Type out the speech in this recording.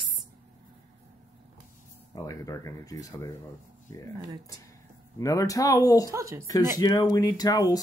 I like the dark energies, how they are. Yeah. Another towel. Because, you know, we need towels.